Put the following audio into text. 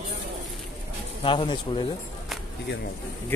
Narxi nechi pul edi? 26.